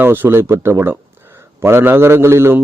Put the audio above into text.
வசூலை பெற்ற படம். பல நகரங்களிலும்.